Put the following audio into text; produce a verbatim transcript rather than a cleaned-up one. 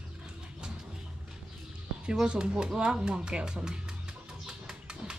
สิว่าสมโพธิว่าม่วงแก้วสม